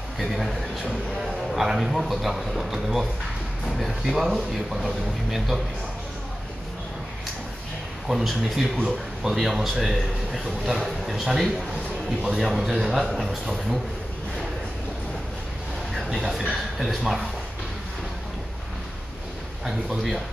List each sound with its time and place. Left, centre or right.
0.2 s a man's voice: centre
8.1 s a man's voice: centre
15.9 s a sound: centre
16.7 s a man's voice: centre
19.6 s a man's voice: centre